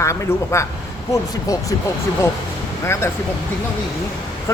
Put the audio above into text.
ไม่รู้บอกว่าพูด 16 16 16 นะครับแต่ 16 จริงต้องอย่างนี้เขา